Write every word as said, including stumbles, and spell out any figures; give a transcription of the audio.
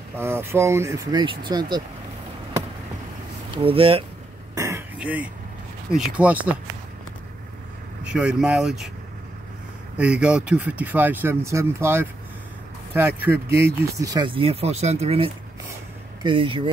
Uh, phone, information center. All that. Okay, here's your cluster. I'll show you the mileage. There you go, two fifty-five seven seven five. Tach trip gauges. This has the info center in it. Okay, there's your